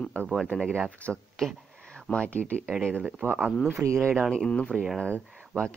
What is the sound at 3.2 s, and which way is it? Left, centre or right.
Speech, right.